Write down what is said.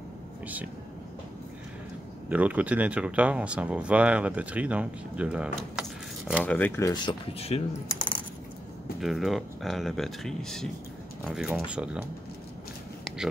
Ici. De l'autre côté de l'interrupteur, on s'en va vers la batterie, donc de là à là. Alors avec le surplus de fil, de là à la batterie, ici, environ ça de long, je